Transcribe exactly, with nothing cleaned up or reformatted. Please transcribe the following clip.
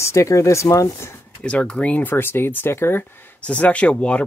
Sticker this month is our green first aid sticker. So this is actually a water.